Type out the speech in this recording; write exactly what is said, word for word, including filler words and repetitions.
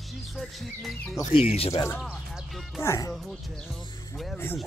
Of niet, Isabelle? Ja, hè? Heel mooi.